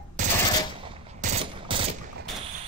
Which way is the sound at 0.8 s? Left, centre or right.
Centre.